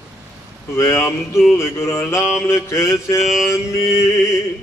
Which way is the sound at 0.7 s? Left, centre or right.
Left.